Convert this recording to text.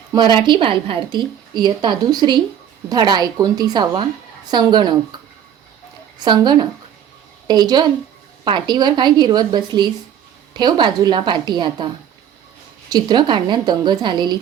मराठी बालभारती, इयत्ता दुसरी, धडा 29वा, संगणक. संगणक. तेजल, पाटीवर काय गिरवत बसलीस? ठेव बाजूला पाटी आता. चित्र काढण्यात दंग झालेली.